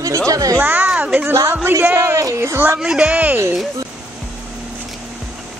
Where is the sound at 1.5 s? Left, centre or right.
Right.